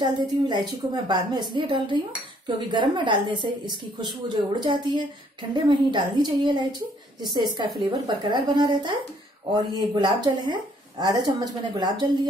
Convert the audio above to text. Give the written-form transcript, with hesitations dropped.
डाल देती हूँ। इलायची को मैं बाद में इसलिए डाल रही हूँ क्योंकि गर्म में डालने से इसकी खुशबू जो उड़ जाती है, ठंडे में ही डालनी चाहिए इलायची, जिससे इसका फ्लेवर बरकरार बना रहता है। और ये गुलाब जल है, आधा चम्मच मैंने गुलाब जल लिया।